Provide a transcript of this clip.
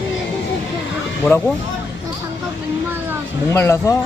뭐라고? 나 장갑 못 말라서. 목말라서?